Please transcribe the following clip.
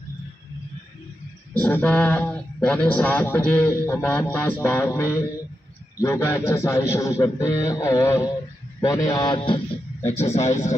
सुबह 6:45 बजे हम आम खास बाग में योगा एक्सरसाइज शुरू करते हैं और 7:45 एक्सरसाइज।